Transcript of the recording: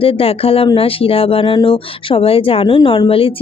দেখালাম না, শিরা বানানো সবাই জানো, নর্মালি।